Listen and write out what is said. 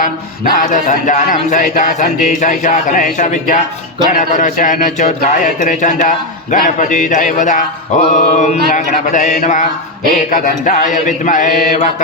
नाद संजानं सहिता संधि सैषा गणेश विद्या गणकरचन गायत्री छंद गणपती दैवता. ॐ गणपतये नमः. एकदन्ताय विद्महे.